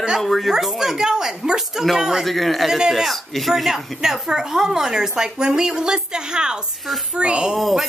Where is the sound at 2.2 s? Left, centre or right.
Centre.